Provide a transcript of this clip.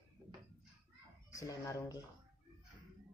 सिलाई मारूंगी।